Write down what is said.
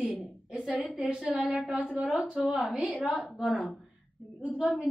3। यसरी तेर्सो लाइनलाई टच गरौँ, छौँ हामी र गनौँ। उद्गम।